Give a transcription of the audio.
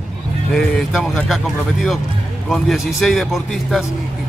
Estamos acá comprometidos con 16 deportistas.